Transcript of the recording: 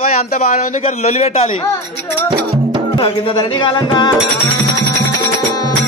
అంత బాగానే ఉంది కానీ లొలి పెట్టాలి. కింద ధరణి కాలంగా.